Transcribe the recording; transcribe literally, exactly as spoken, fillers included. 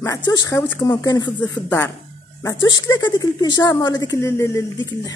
ما عطوش خاوتكم كانوا في الدار، ما عطوش لك هذيك البيجامه ولا ديك ديك.